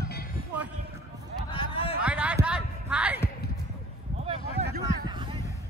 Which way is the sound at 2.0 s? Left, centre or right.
Centre.